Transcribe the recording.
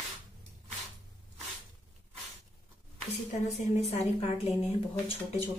इसी तरह से हमें सारे काट लेने हैं, बहुत छोटे छोटे।